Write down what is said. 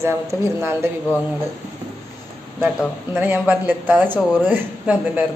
അഞ്ചാമത്തെ പെരുന്നാളിന്റെ വിഭവങ്ങൾ ഇതാട്ടോ. ഇന്നലെ ഞാൻ പറഞ്ഞില്ല എത്താതെ ചോറ് തന്നിട്ടുണ്ടായിരുന്നു.